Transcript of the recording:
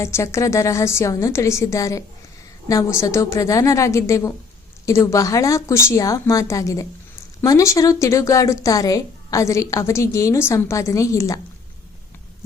ಚಕ್ರದ ರಹಸ್ಯವನ್ನು ತಿಳಿಸಿದ್ದಾರೆ. ನಾವು ಸತೋಪ್ರಧಾನರಾಗಿದ್ದೆವು. ಇದು ಬಹಳ ಖುಷಿಯ ಮಾತಾಗಿದೆ. ಮನುಷ್ಯರು ತಿರುಗಾಡುತ್ತಾರೆ, ಆದರೆ ಅವರಿಗೇನೂ ಸಂಪಾದನೆ ಇಲ್ಲ.